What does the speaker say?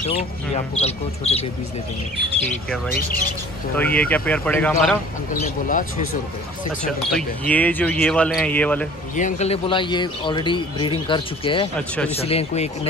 तो ये आपको कल को छोटे बेबीज दे देंगे। ठीक है भाई, तो ये क्या पेयर पड़ेगा हमारा? अंकल ने बोला 600 रुपये। अच्छा, तो ये जो ये वाले हैं, ये वाले, ये अंकल ने बोला ये ऑलरेडी ब्रीडिंग कर चुके हैं। अच्छा, इसलिए इनको एक।